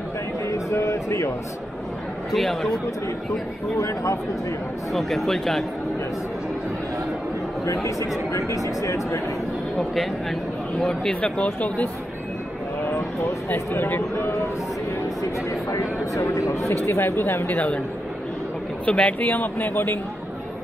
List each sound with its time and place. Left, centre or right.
0.5 s a sound: left
2.3 s speech: centre
3.7 s speech: left
4.9 s speech: centre
7.6 s speech: left
10.8 s speech: centre
11.4 s speech: left
13.5 s speech: left
15.7 s speech: left
16.6 s speech: left
18.9 s speech: centre
19.1 s speech: left